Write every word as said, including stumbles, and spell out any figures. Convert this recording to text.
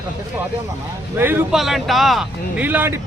వెయ్యి రూపాయలంట. నీలాంటి.